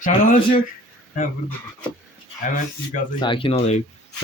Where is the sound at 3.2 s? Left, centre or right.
Centre.